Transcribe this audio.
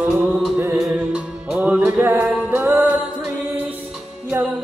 Older, older than the trees, younger.